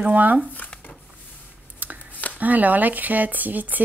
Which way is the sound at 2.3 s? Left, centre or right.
Right.